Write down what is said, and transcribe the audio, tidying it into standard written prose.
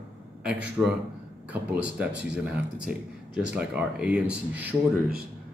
Extra couple of steps he's gonna have to take. Just like our AMC shorters.